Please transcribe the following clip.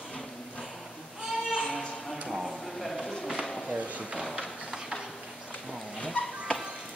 There she goes. Oh.